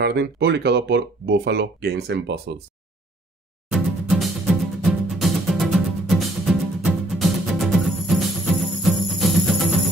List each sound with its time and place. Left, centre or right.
0.0 s speech: right
3.7 s music: centre